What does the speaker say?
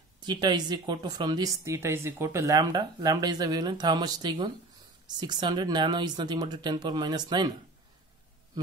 Theta is equal to, from this theta is equal to lambda. Lambda is the wavelength. How much they given? 600 nano is nothing but 10 power minus 9.